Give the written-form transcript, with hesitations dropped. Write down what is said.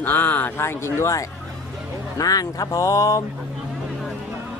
ใช่จริงๆด้วย นั่นครับผม